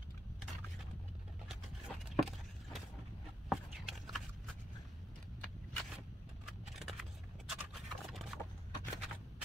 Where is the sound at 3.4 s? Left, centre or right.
Centre.